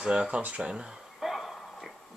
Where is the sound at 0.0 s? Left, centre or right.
Centre.